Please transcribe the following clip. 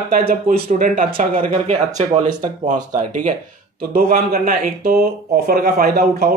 लगता है जब कोई स्टूडेंट अच्छा कर करके अच्छे कॉलेज तक पहुंचता है, ठीक है। तो दो काम करना है, एक तो ऑफर का फायदा उठाओ।